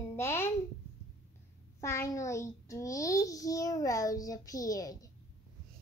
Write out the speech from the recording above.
And then, finally, three heroes appeared.